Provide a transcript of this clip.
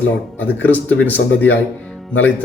அது கிறிஸ்துவின் சந்ததியாய் நிலைத்து.